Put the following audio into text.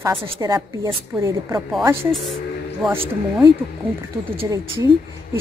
Faço as terapias por ele propostas, gosto muito, cumpro tudo direitinho.